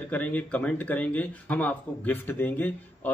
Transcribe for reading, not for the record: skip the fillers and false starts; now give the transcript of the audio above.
करेंगे, कमेंट करेंगे, हम आपको गिफ्ट देंगे। और।